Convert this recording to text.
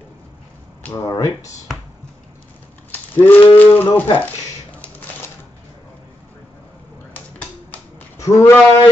All right. Still no patch.